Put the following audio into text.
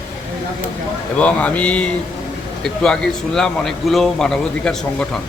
এবং আমি একটু আগে শুনলাম অনেকগুলো মানবাধিকার সংগঠন।